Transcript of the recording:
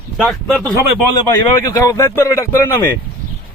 Doctor তো সবাই বলে ভাই, এভাবে কেউ কাগজ দিতে পারবে ডাক্তারের নামে?